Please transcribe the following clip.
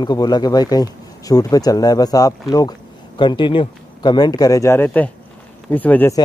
उनको बोला कि भाई कहीं शूट पे चलना है, बस आप लोग कंटिन्यू कमेंट करे जा रहे थे, इस वजह से।